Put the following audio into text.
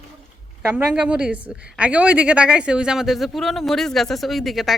কামরাঙ্গা মরিচ। আগে ওই দিকে তাকাইছে, ওই যে আমাদের যে পুরনো মরিচ গাছ আছে ওই দিকে।